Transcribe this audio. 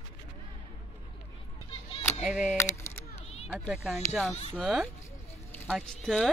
Evet. Atakan Cansın açtı.